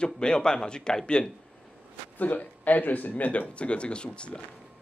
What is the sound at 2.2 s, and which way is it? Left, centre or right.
Speech, left.